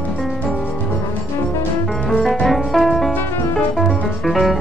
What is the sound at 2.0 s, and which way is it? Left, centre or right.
Music, centre.